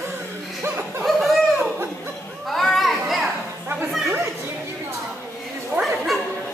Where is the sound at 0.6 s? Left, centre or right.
Right.